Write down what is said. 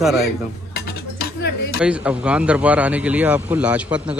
आ रहा है एकदम। गाइस अफगान दरबार आने के लिए आपको लाजपत नगर।